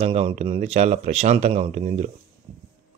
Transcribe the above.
ఉంటుంది, చాలా ప్రశాంతంగా ఉంటుంది ఇందులో.